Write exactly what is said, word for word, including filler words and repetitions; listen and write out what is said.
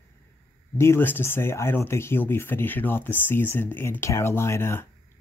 Needless to say, I don't think he'll be finishing off the season in Carolina.